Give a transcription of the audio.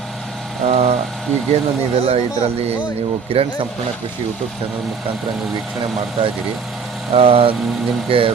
ಈಗೇನು ನೀವೆಲ್ಲ ಇದರಲ್ಲಿ ನೀವು ಕಿರಣ್ ಸಂಪೂರ್ಣ ಕೃಷಿ ಯೂಟ್ಯೂಬ್ ಚಾನಲ್ ಮುಖಾಂತರ ನೀವು ವೀಕ್ಷಣೆ ಮಾಡ್ತಾ ಇದ್ದೀರಿ. ನಿಮಗೆ.